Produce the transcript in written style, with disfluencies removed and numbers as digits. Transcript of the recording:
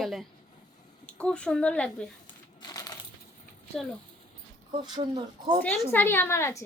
খুব সুন্দর লাগবে। চলো। খুব সুন্দর, খুব সেম শাড়ি আমার আছে।